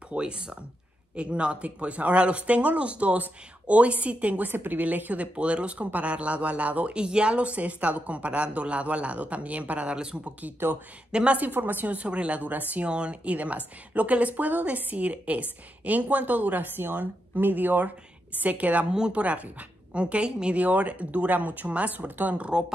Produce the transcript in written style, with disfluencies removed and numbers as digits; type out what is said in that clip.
Poison. Hypnotic Poison. Ahora los tengo los dos. Hoy sí tengo ese privilegio de poderlos comparar lado a lado y ya los he estado comparando lado a lado también para darles un poquito de más información sobre la duración y demás. Lo que les puedo decir es, en cuanto a duración, mi Dior se queda muy por arriba, ¿ok? Mi Dior dura mucho más, sobre todo en ropa.